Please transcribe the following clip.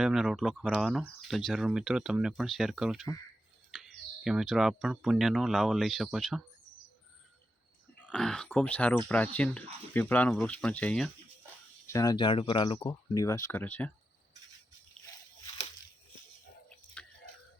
એમને રોટલો ખવડાવવાનો. તો જરૂર મિત્રો, તમને પણ શેર કરું છું કે મિત્રો, આપ પણ પુણ્યનો લાવો લઈ શકો છો. ખૂબ સારું પ્રાચીન પીપળાનું વૃક્ષ પણ છે અહીંયા, જેના ઝાડ ઉપર આ લોકો નિવાસ કરે છે.